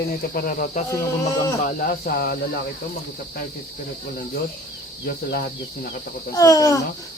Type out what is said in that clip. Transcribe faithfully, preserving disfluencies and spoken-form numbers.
Ito para rota, sino gumagambala sa lalaki ito? Mag-usap tayo sa spiritual ng Diyos. Diyos sa lahat, Diyos na nakatakutan sa impyerno.